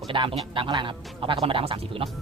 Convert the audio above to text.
ผมจะดามตรงเนี้ยดามข้างล่างนะครับเอาผ้าคาร์บอนมาดามมาสามสี่ผืนเนาะ